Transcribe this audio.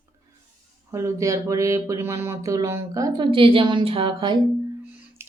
হলুদ দেওয়ার পরে পরিমাণ মতো লঙ্কা, তো যে যেমন ঝাল খায়।